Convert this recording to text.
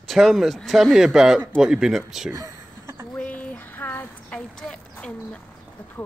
Tell me about what you've been up to. We had a dip in the pool.